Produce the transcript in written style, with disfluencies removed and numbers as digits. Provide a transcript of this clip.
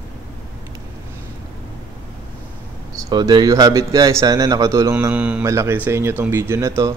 So there you have it guys. Sana nakatulong ng malaki sa inyo tong video na to.